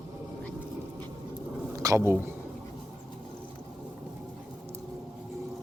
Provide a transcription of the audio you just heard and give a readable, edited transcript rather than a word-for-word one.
Kabu.